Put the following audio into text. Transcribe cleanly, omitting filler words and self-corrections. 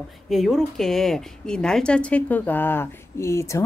예, 요렇게 이 날짜 체크가 이